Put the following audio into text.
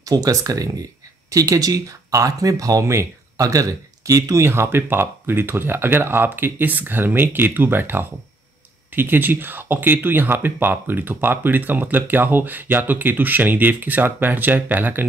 Focus करेंगे। ठीक है जी, आठवें भाव में अगर केतु यहाँ पे पाप पीड़ित हो जाए, अगर आपके इस घर में केतु बैठा हो, ठीक है जी, और केतु यहाँ पे पाप पीड़ित हो, पाप पीड़ित का मतलब क्या हो, या तो केतु शनिदेव के साथ बैठ जाए, पहला।